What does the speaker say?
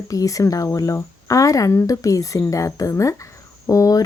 Piece ഉണ്ടാവുമല്ലോ, ആ രണ്ട് പീസിന്റെ അകത്തുനിന്ന് ഓരോ.